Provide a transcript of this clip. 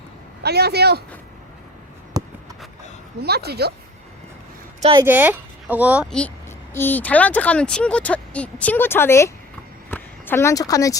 빨리 하세요. 못 맞추죠? 자, 이제 이 잘난 척하는 친구 차례. 잘난 척하는.